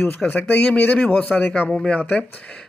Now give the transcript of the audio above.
Use कर सकते हैं। ये मेरे भी बहुत सारे कामों में आते हैं।